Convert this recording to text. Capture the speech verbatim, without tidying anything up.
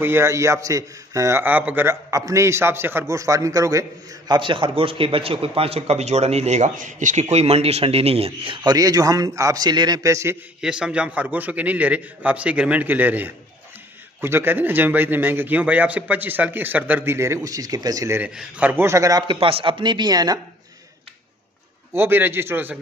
ये ये आपसे आप अगर अपने हिसाब से खरगोश फार्मिंग करोगे, आपसे खरगोश के बच्चे कोई पाँच सौ का भी जोड़ा नहीं लेगा, इसकी कोई मंडी शंडी नहीं है। और ये जो हम आपसे ले रहे हैं पैसे, ये समझो हम खरगोशों के नहीं ले रहे, आपसे एग्रीमेंट के ले रहे हैं। कुछ लोग कहते हैं ना जमी भाई इतने महंगे क्यों, भाई आपसे पच्चीस साल की एक सरदर्दी ले रहे हैं, उस चीज़ के पैसे ले रहे हैं। खरगोश अगर आपके पास अपने भी हैं ना, वो भी रजिस्टर हो सकते।